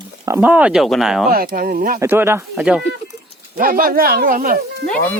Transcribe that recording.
Ma ajau kena yo. Itu dah, ajau.